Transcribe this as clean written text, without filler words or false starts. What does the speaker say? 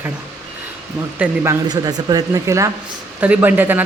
खडा. मग त्यांनी बांगडी शोधायचा प्रयत्न केला, तरी बंड्या त्यांना.